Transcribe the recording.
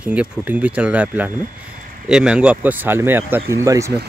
देखेंगे फ्रूटिंग भी चल रहा है प्लांट में। ये मैंगो आपको साल में आपका 3 बार इसमें।